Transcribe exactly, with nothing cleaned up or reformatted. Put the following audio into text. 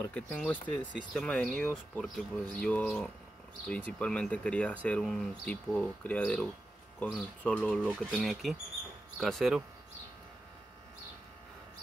¿Por qué tengo este sistema de nidos? Porque pues yo principalmente quería hacer un tipo criadero con solo lo que tenía aquí, casero.